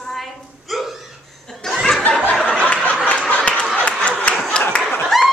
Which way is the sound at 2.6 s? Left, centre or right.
Left.